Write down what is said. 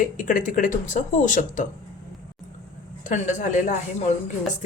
इकडे तिकडे तुमचं होऊ शकतं. थंड झालेलं आहे, मळून घेऊ.